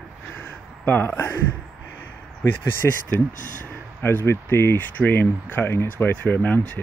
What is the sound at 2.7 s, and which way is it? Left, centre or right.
Speech, left.